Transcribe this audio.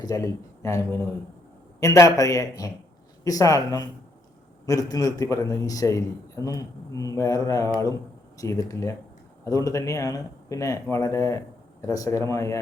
ചാലിൽ ഞാൻ വീണുപോയി. എന്താ പറയുക, ഈ സാധനം നിർത്തി നിർത്തി പറയുന്ന ഈ ശൈലി ഒന്നും വേറൊരാളും ചെയ്തിട്ടില്ല. അതുകൊണ്ട് തന്നെയാണ് പിന്നെ വളരെ രസകരമായ.